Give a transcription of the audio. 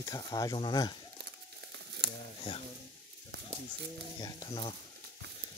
Thả á trong nó nè. Yeah, thằng nó.